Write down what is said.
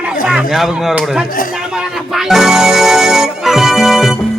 அந்த ஞாபகமே வரக்கூடாது.